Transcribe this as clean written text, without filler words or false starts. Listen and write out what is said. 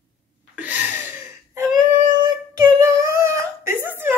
This is